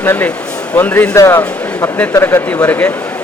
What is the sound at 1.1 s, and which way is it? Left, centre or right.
A man's voice, left.